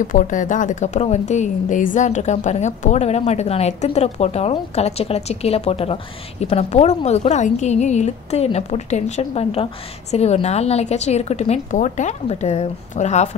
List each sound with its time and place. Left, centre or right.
0.0 s a woman's voice: left